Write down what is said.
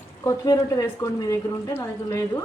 కొత్తిమీర ఉంటే వేసుకోండి, మీ దగ్గర ఉంటే, నా దగ్గర లేదు.